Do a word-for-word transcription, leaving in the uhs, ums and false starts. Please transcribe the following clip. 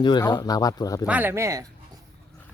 อยู่แถวหน้าวัดพุ่นล่ะครับพี่น้อง มาแล้วแม่